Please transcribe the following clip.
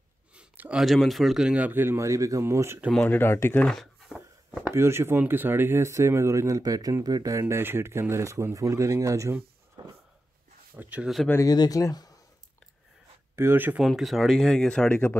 आज हम अनफोल्ड करेंगे आपके अलमारी का most demanded article. Pure chiffon की साड़ी है, same as original pattern पे tie and die shade के अंदर इसको अनफोल्ड करेंगे आज हम। अच्छा, सबसे पहले ये देख लें, प्योर शिफॉन की साड़ी है। ये साड़ी का।